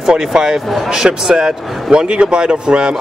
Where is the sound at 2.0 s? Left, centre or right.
Right.